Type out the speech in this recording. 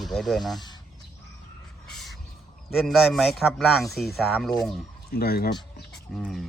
ไว้ด้วยนะ เล่นได้ไหมครับล่าง43ลุง ได้ครับ อืม